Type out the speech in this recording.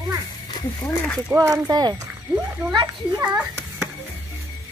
Chị của em xe.